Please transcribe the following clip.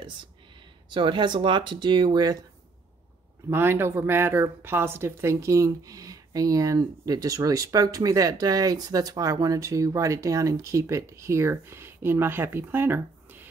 So it has a lot to do with mind over matter, positive thinking, and it just really spoke to me that day. So that's why I wanted to write it down and keep it here in my happy planner.